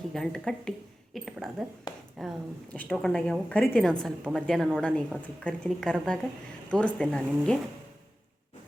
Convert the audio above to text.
ಗಂಟು ಕಟ್ಟಿ ಇಟ್ಬಿಡೋದು. ಎಷ್ಟೋ ಕಂಡಾಗ್ಯಾವು. ಕರಿತೀನಿ ಒಂದು ಸ್ವಲ್ಪ ಮಧ್ಯಾಹ್ನ ನೋಡೋಣ. ಈಗ ಒಂದು ಸ್ವಲ್ಪ ಕರಿತೀನಿ, ಕರೆದಾಗ ತೋರಿಸ್ತೇನೆ ನಾನು ನಿಮಗೆ.